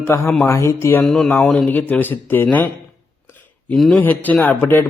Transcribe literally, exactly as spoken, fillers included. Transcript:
ಮಾಹಿತಿಯನ್ನು ನಾವು ನಿನಗೆ ತಿಳಿಸುತ್ತೇನೆ. ಇನ್ನೂ ಹೆಚ್ಚಿನ ಅಪ್ಡೇಟ್.